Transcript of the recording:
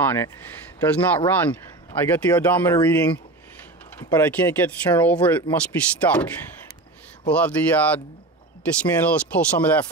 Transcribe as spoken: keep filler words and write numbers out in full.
On it. Does not run. I got the odometer reading, but I can't get to turn over. It must be stuck. We'll have the uh, dismantlers pull some of that.